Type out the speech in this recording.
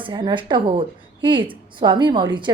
नष्ट होत. हीच स्वामी माऊली.